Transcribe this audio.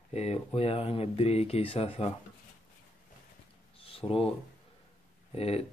O ya ŋa bire ke sasa. Soro.